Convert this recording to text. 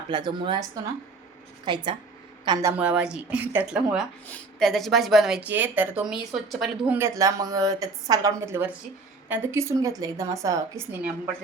आपला जो मुळा असतो ना खायचा, कांदा मुळा भाजी, त्यातला मुळा, त्याची भाजी बनवायची आहे. तर तो मी स्वच्छ पहिले धुवून घेतला, मग त्यात साल काढून घेतले वरची, त्यानंतर किसून घेतलं एकदम असा किसणीने आपण बटाटे.